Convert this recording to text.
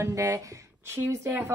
Monday. Tuesday, I felt